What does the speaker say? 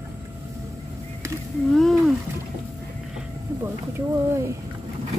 Nó bự cô chú ơi.